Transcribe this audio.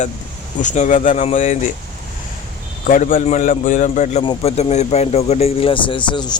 ఉష్ణోగ్రత నమోదైంది. కౌడిపల్లి మండలం భుజరంపేటలో 39.1 డిగ్రీల సెల్సియస్.